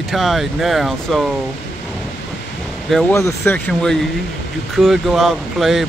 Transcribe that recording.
Tide now, so there was a section where you could go out and play,